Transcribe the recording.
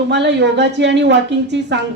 तुम्हाला योगाची आणि वॉकिंगची सांग.